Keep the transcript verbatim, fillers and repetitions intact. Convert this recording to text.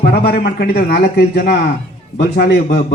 ಪರಭಾರೆ ಮಾಡ್ಕೊಂಡಿದ್ದಾರೆ ನಾಲ್ಕೈದು ಜನ ಬಲಶಾಲಿ. ಬ-.